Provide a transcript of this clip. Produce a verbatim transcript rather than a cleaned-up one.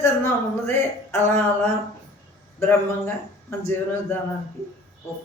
తిందాం, ఉన్నదే అలా అలా బ్రహ్మంగా మన జీవన విధానానికి.